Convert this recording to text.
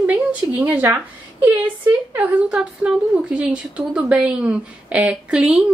Bem antiguinha já. E esse é o resultado final do look, gente. Tudo bem clean.